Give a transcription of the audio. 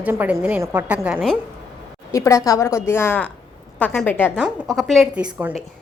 పడింది నేను కొట్టంగానే. ఇప్పుడు ఆ కవర్ కొద్దిగా పక్కన పెట్టేద్దాం. ఒక ప్లేట్ తీసుకోండి.